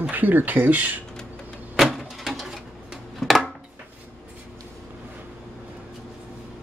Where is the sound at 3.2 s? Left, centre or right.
Centre.